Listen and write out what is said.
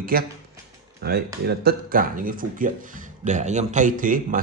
Két. Đấy, đây là tất cả những cái phụ kiện để anh em thay thế.